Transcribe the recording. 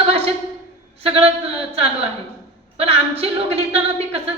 भाषेत सगळं चालू आहे, पण आमचे लोक लिहिताना ते कसं.